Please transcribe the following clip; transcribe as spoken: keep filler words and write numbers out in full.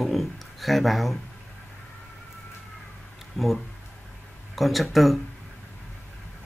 Cũng khai báo một constructor.